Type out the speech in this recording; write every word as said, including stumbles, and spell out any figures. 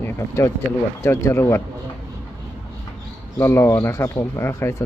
นี่ครับเจ้าจรวดเจ้าจรวด หล่อๆนะครับผมใครสน